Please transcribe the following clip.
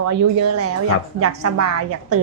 อายุเยอะแล้วอยากสบายอยากตื่น